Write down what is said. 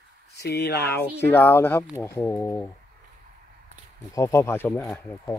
ชีลาว ชีลาวนะครับ โอ้โห พ่อพาชมนะอ่ะพ่อ